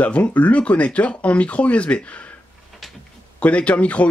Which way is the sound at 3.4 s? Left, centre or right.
Left.